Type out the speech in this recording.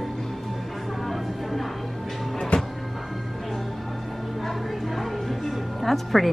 That's pretty